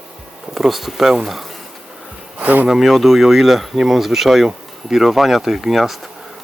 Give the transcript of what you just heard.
Po prostu pełna. Pełna miodu i o ile nie mam zwyczaju wirowania tych gniazd,